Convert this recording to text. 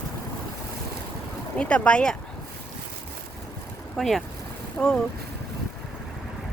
มีแต่ใบอะ ว่าเนี่ย โอ้